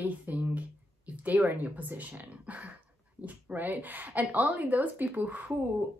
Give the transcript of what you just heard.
Think if they were in your position, right? And only those people who